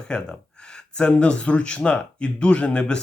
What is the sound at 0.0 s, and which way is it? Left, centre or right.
Speech, centre.